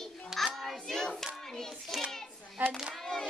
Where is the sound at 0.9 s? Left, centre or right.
Centre.